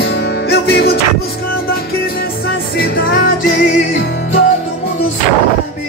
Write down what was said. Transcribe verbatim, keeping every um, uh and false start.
Eu vivo te buscando aqui nessa cidade. Todo mundo sabe.